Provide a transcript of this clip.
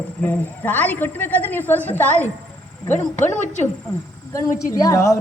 ತಾಳಿ ಕಟ್ಟಬೇಕಾದ್ರೆ ನೀವು ಸ್ವಲ್ಪ ತಾಳಿ. ಕಣ್ಣು ಮುಚ್ಚು, ಕಣ್ಣು ಮುಚ್ಚಿದ್ಯಾ? ಯಾವ?